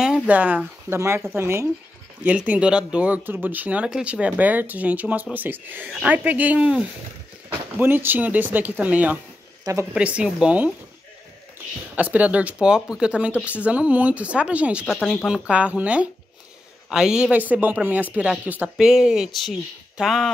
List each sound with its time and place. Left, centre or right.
0.3 s speech: right
0.9 s speech: right
2.2 s speech: centre
11.9 s speech: centre
15.0 s speech: centre
15.2 s speech: centre
17.5 s speech: right; by 20.2 s centre